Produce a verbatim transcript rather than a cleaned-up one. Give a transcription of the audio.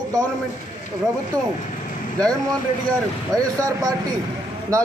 Government ప్రభుత్వం జగన్మోహన్ రెడ్డి గారు YSR party నా.